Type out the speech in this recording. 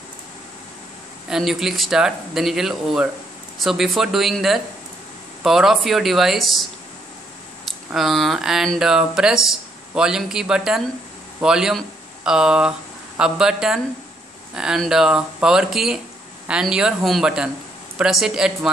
And you click start, then it will over. So before doing that, power off your device and press volume key button, volume up button and power key and your home button. Press it at once.